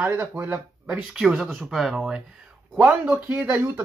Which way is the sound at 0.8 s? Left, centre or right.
Centre.